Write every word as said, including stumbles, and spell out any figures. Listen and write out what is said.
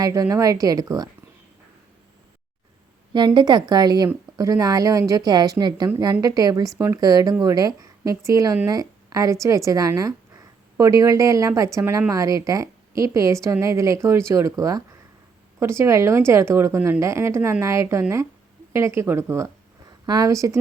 ആയിട്ടൊന്ന് വഴറ്റിയെടുക്കുക. രണ്ട് തക്കാളിയും ഒരു നാലോ അഞ്ചോ കാഷ്നട്ടും രണ്ട് ടേബിൾ സ്പൂൺ കേർഡും കൂടെ മിക്സിയിലൊന്ന് അരച്ച് വെച്ചതാണ്. പൊടികളുടെ എല്ലാം പച്ചമണം മാറിയിട്ട് ഈ പേസ്റ്റ് ഒന്ന് ഇതിലേക്ക് ഒഴിച്ചു കൊടുക്കുക. കുറച്ച് വെള്ളവും ചേർത്ത് കൊടുക്കുന്നുണ്ട്. എന്നിട്ട് നന്നായിട്ടൊന്ന് ഇളക്കി കൊടുക്കുക. ആവശ്യത്തിന്.